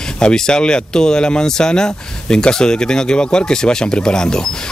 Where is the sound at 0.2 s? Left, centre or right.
Centre.